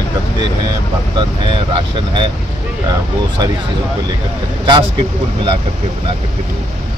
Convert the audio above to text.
गद्दे हैं, बर्तन हैं, राशन है, वो सारी चीज़ों को लेकर के 50 किट कुल मिला करके बना करके जो।